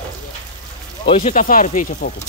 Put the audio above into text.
O ieșit afară pe aici focul.